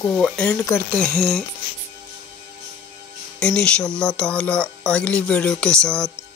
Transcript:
को एंड करते हैं। इंशाअल्लाह ताला अगली वीडियो के साथ।